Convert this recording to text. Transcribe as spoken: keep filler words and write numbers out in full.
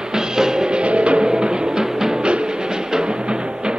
(no speech)